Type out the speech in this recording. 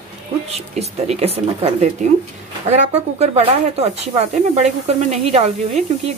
कुछ इस तरीके से मैं कर देती हूँ। अगर आपका कुकर बड़ा है तो अच्छी बात है, मैं बड़े कुकर में नहीं डाल रही हूँ ये, क्योंकि ये